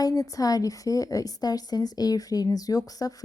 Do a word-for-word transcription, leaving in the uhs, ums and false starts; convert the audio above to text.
Aynı tarifi isterseniz airfryer'iniz yoksa